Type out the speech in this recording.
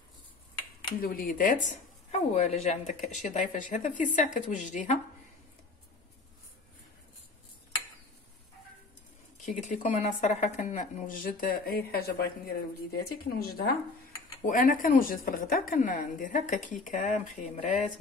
للوليدات، او الا جا عندك شي ضيفه شي هذا في الساعة كتوجديها. كي قلت لكم أنا صراحة كنوجد اي حاجة بغيت نديرها لوليداتي كنوجدها، وأنا كنوجد في الغداء كندير هكا كيكة، مخيمرات.